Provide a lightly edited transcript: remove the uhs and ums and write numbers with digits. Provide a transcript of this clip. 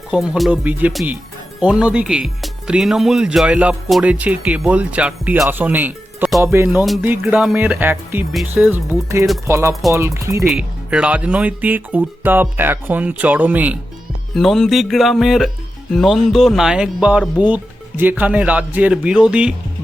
সক্ষম হল বিজেপি। অন্যদিকে তৃণমূল জয়লাভ করেছে কেবল 4টি আসনে। তবে নন্দীগ্রামের একটি বিশেষ বুথের ফলাফল ঘিরে রাজনৈতিক উত্তাপ এখন চরমে। নন্দীগ্রামের নন্দনায়েকবার বুথ, যেখানে রাজ্যের বিরোধী